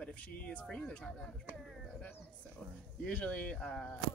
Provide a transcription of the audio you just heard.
But if she is free, there's not really much we can do about it. So usually,